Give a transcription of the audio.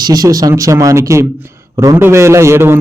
శిశు సంక్షేమానికి 2700.